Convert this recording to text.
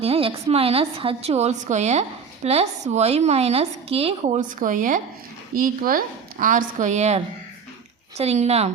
X minus h whole square plus y minus k whole square equal r square, சரிங்களா?